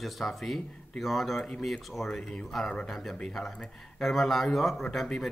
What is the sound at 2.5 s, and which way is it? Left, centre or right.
Speech, centre.